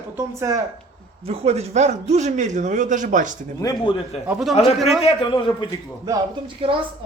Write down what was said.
Потім це виходить вверх дуже медленно, ви його навіть бачити не будете. Не будете. Але А потім тільки раз- прийдете, воно вже потекло. Да, а потім тільки раз,